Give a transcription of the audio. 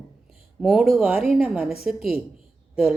మూడు వారిన మనసుకి.